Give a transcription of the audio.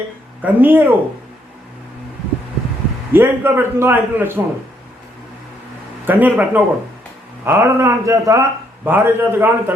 కన్నీరు ఏ ఇంట్లో పెడుతుందో ఆ ఇంట్లో లక్ష్మి ఉండదు. కన్నీరు పెట్టినకూడదు. ఆడదాని చేత, భార్య చేత కానీ.